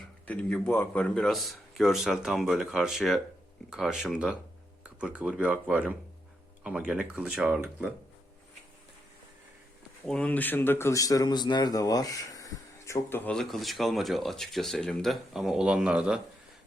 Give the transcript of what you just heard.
Dediğim gibi bu akvaryum biraz görsel, tam böyle karşımda kıpır kıpır bir akvaryum. Ama gene kılıç ağırlıklı. Onun dışında kılıçlarımız nerede var? Çok da fazla kılıç kalmadı açıkçası elimde. Ama olanlar da.